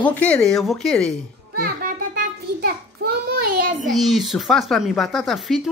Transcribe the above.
Eu vou querer, eu vou querer. Batata frita com moeda. Isso, faz pra mim batata frita e